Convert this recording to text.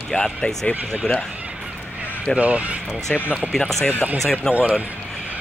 Yatay sayop na sa guda. Pero ang sayop na ko, pinakasayop na akong sayop na ko karon.